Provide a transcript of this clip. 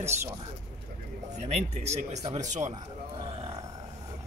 Persona. Ovviamente se questa persona